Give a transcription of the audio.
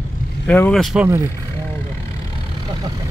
Evo ga spomenik. Evo ga.